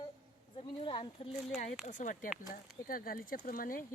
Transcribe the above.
जमिनीवर अंथरलेले आहेत असं वाटते आपल्याला एका गालीच्या प्रमाणे.